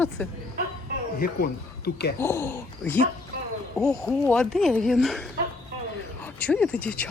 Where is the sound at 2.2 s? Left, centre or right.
Centre.